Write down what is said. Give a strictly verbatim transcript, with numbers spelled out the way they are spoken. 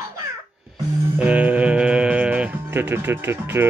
Uh, duh, duh, duh, duh, duh.